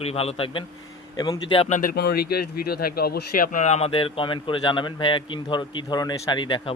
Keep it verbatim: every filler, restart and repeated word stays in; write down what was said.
করি ভালো থাকবেন। এবং যদি আপনাদের কোনো রিকোয়েস্ট ভিডিও থাকে, অবশ্যই আপনারা আমাদের কমেন্ট করে জানাবেন, ভাইয়া কী ধর কী ধরনের শাড়ি দেখাবো।